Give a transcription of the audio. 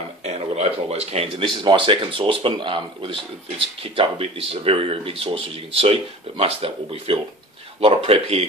And I've got to open all those cans. And this is my second saucepan. It's kicked up a bit. This is a very, very big sauce, as you can see, but most of that will be filled. A lot of prep here.